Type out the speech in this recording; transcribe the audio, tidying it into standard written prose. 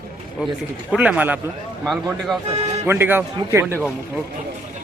Okay, कुठला आहे माल आपला? माल गोंडेगावचा. गोंडेगाव मुख्य. गोंडेगाव. ओके.